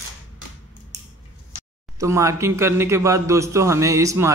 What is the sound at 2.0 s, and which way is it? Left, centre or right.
A man's voice, centre.